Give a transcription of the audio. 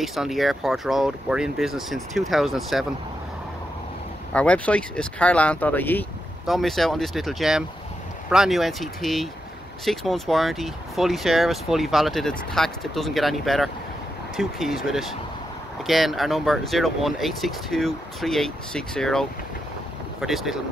Based on the Airport Road, we're in business since 2007. Our website is carland.ie. Don't miss out on this little gem. Brand new NCT, 6 months warranty, fully serviced, fully validated, it's taxed, it doesn't get any better. Two keys with it. Again, our number 01862 3860 for this little